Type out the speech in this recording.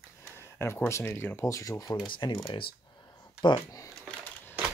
And of course I need to get an upholstery tool for this anyways. But